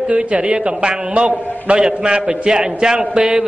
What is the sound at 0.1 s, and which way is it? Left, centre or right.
A man's voice, right.